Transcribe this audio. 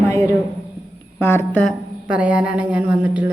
ഒരു വാർത്ത പറയാനാണ് ഞാൻ വന്നിട്ടുള്ളത്.